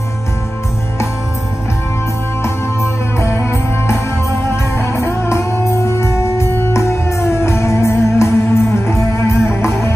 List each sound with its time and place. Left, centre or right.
2.4 s music: left